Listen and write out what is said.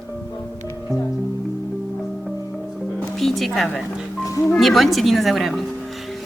Pijcie kawę. Nie bądźcie dinozaurami.